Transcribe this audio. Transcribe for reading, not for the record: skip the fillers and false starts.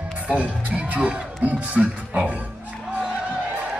Teacher Bootsy Collins.